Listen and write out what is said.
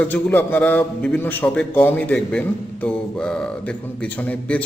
আপনারা বিভিন্ন শপে কমই দেখবেন। তো দেখুন পিছনে।